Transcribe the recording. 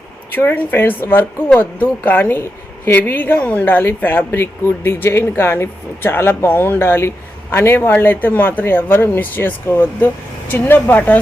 చూడండి friends, work వద్దు కానీ హెవీగా ఉండాలి, ఫ్యాబ్రిక్ డిజైన్ కానీ చాలా బాగుండాలి అనే వాళ్ళైతే మాత్రం ఎవరు మిస్ చేసుకోవద్దు. చిన్న బటన్స్.